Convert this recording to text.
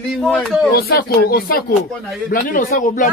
Osako, Osako, Blandine Osako.